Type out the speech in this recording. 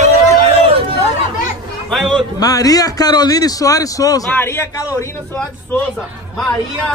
Vai outro. Maria Caroline Soares Souza. Maria Carolina Soares Souza. Maria.